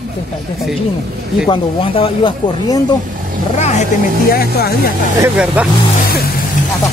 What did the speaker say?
De esta china. Y cuando vos andabas, ibas corriendo, raje, te metía esto así hasta. Es verdad. Hasta.